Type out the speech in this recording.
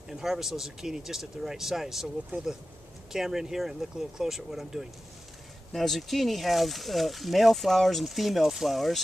and harvest those zucchini just at the right size. So we'll pull the camera in here and look a little closer at what I'm doing. Now zucchini have male flowers and female flowers.